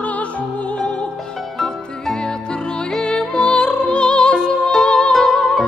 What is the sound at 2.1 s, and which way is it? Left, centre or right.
Music, left.